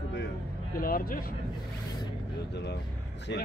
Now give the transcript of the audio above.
De la Argeș? Eu de la...